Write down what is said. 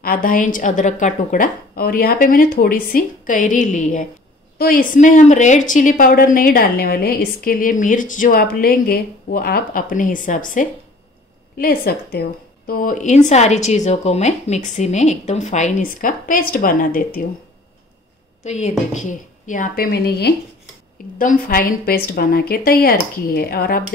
आधा इंच अदरक का टुकड़ा और यहाँ पे मैंने थोड़ी सी कैरी ली है। तो इसमें हम red chilli powder नहीं डालने वाले, इसके लिए मिर्च जो आप लेंगे वो आप अपने हिसाब से ले सकते हो। तो इन सारी चीज़ों को मैं मिक्सी में एकदम फाइन इसका पेस्ट बना देती हूँ। तो ये देखिए, यहाँ पे मैंने ये एकदम फाइन पेस्ट बना के तैयार की है। और आप